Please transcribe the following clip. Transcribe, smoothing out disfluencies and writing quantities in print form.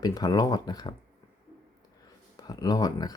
เป็นพระรอดนะครับ พระรอดนะ